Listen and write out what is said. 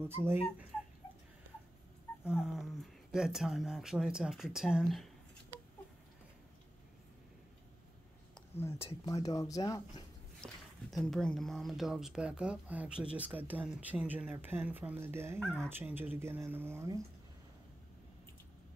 It's late. Bedtime, actually. It's after 10. I'm going to take my dogs out, then bring the mama dogs back up. I actually just got done changing their pen from the day, and I'll change it again in the morning.